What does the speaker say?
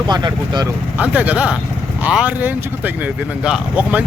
మాట్లాడుకుంటారు, అంతే కదా. ఆ రేంజ్కు తగిన విధంగా ఒక మంచి.